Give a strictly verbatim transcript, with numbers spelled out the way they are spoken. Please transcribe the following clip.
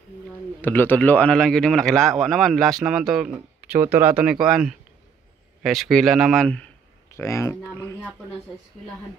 Tudlo-tudlo ano lang gyud nimo nakila wa naman last naman to tutor ato ni kuan. Kay eskwela naman. So yung Namang gihapon na sa eskwelahan.